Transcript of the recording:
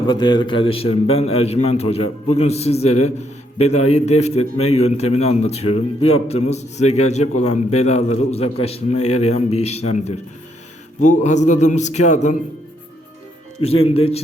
Merhaba değerli kardeşlerim, ben Ercüment Hoca. Bugün sizlere belayı defnetme yöntemini anlatıyorum. Bu yaptığımız size gelecek olan belaları uzaklaştırmaya yarayan bir işlemdir. Bu hazırladığımız kağıdın üzerinde